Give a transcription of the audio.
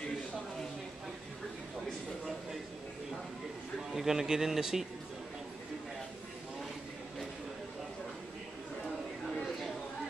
You gonna get in the seat?